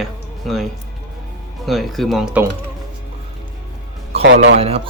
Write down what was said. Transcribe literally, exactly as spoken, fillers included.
เงย เงยคือมองตรง คอลอยนะครับ